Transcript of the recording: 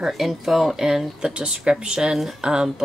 Her info in the description.